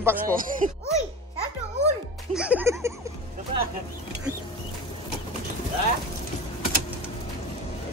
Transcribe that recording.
Box ko. Uy! Sana all! Ha?